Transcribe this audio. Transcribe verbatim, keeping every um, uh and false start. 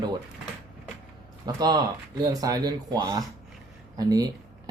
โดด แล้วก็เลื่อนซ้ายเลื่อนขวา อันนี้